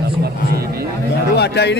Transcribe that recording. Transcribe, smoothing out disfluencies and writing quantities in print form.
Baru ada ini.